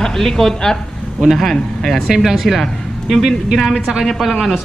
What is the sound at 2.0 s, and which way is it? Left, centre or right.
Speech, centre.